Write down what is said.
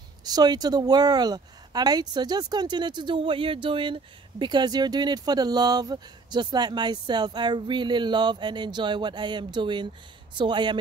Show it to the world. All right, so just continue to do what you're doing because you're doing it for the love, just like myself. I really love and enjoy what I am doing. So I am.